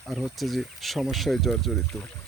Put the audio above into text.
আর হচ্ছে যে সমস্যায় জর্জরিত।